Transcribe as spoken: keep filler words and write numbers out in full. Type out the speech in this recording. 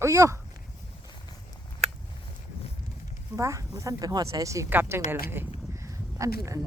โอ้ยโย บ้าบ่ทันไปฮอดไสสิกลับจั่งใดล่ะเฮ้ย อันอัน。